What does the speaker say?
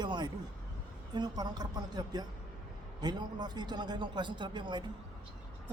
Mga idol. Yun, parang karpa na tilapia. Ngayon lang ako nakakita ng ganitong klaseng tilapia, mga idol.